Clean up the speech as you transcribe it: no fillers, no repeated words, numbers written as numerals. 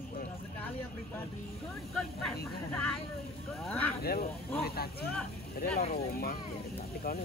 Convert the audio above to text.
Sekali ya pribadi. Jadi loro omah ya tapi kono.